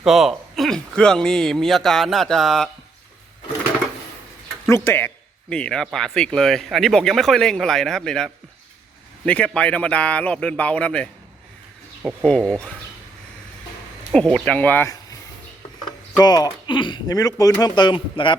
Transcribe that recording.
ก็ เครื่องนี่มีอาการน่าจะ ลูกแตกนี่นะครับผ่าซิกเลย อันนี้บอกยังไม่ค่อยเร่งเท่าไหร่นะครับนี่นะ นี่แค่ไปธรรมดารอบเดินเบานะครับเนี่ย โอ้โห โอ้โหจังวะ ก็ ยังมีลูกปืนเพิ่มเติมนะครับ